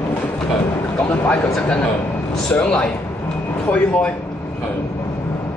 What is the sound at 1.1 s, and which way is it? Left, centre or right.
Speech, centre.